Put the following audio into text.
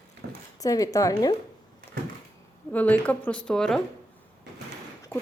Це вітальня. Велика, простора.